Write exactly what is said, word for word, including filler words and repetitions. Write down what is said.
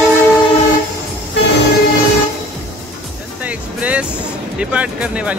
जनता express depart करने वाली।